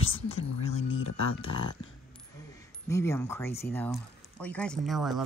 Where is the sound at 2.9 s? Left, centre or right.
Centre.